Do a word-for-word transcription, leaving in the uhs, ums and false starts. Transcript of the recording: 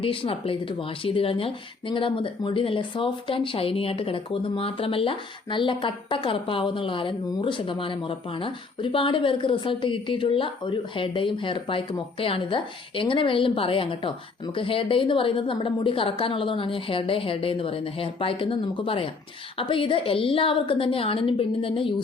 Conditioner apply ചെയ്തിട്ട് wash ചെയ്ത് കഴിഞ്ഞാൽ നിങ്ങളുടെ മുടി നല്ല സോഫ്റ്റ് ആൻഡ് ഷൈനി ആയിട്ട് കിടക്കുമെന്ന് മാത്രമല്ല, നല്ല കട്ട കറുപ്പാവുന്നുള്ള കാര്യം നൂറ് ശതമാനം ഉറപ്പാണ്. ഒരുപാട് പേർക്ക് റിസൾട്ട് കിട്ടിയിട്ടുള്ള ഒരു ഹെയർ ഡേയും ഹെയർ പായ്ക്കും ഒക്കെയാണിത്. എങ്ങനെ വേണമെങ്കിലും പറയാം കേട്ടോ. നമുക്ക് ഹെയർ ഡേ എന്ന് പറയുന്നത് നമ്മുടെ മുടി കറക്കാനുള്ളതുകൊണ്ടാണ് ഞാൻ hair day hair day എന്ന് പറയുന്നത്. ഹെയർ പായ്ക്കെന്ന് നമുക്ക് പറയാം. അപ്പോൾ ഇത് എല്ലാവർക്കും തന്നെ, ആണിനും പെണ്ണിനും തന്നെ യൂസ്.